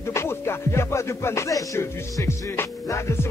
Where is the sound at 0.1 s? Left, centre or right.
Left.